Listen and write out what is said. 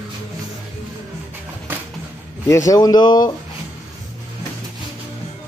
10 segundos.